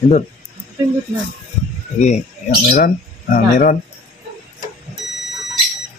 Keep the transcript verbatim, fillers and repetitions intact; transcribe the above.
Pindot. Pindot na. Sige, ayan, meron? Ah, meron.